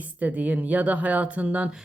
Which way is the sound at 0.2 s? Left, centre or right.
Right.